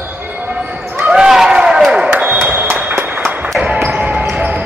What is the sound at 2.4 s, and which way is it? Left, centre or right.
Applause, right.